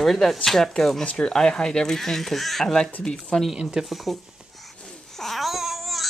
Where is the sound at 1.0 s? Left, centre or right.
Left.